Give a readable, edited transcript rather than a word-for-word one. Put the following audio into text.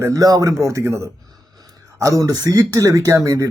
എല്ലാവരും പ്രവർത്തിക്കുന്നത്. അതുകൊണ്ട് സീറ്റ് ലഭിക്കാൻ വേണ്ടി.